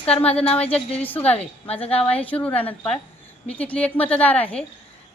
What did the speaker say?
नमस्कार, माझं नाव आहे जगदेवी सुगावे. माझं गाव आहे शिरूर अनंतपाळ. मी तिथली एक मतदार आहे.